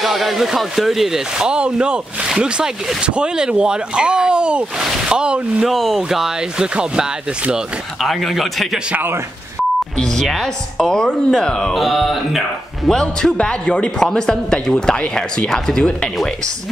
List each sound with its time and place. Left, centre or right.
0.0 s speech: centre
5.7 s speech: centre
8.0 s speech: centre
8.9 s speech: right
9.9 s a woman's voice: centre